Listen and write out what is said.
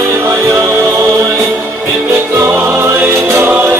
Oy.